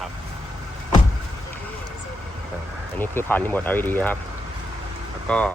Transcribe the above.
อันนี้คือผ่านรีโมท LED นะครับ แล้วก็